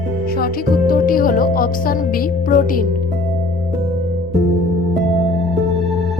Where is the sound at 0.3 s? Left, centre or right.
Centre.